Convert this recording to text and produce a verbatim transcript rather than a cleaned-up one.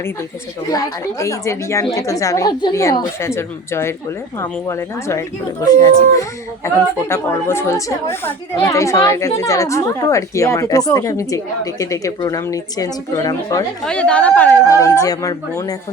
দেখেছো তোমরা। আর এই যে রিয়ানকে তো জানোই, রিয়ান বসে আছে ওর জয়ের কোলে, মামু বলে না, জয়ের কোলে বসে আছে। এখন ফোঁটা পর্ব চলছে। আমি তাই সবার কাছে যারা ছোট আর কি আমার কাছ থেকে, আমি ডেকে ডেকে প্রণাম নিচ্ছি, আমি প্রণাম কর। আর এই যে আমার বোন এখন।